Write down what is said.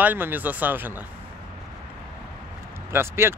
Пальмами засажено. Проспект.